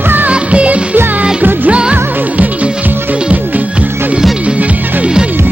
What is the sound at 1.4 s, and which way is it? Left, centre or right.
Music, right.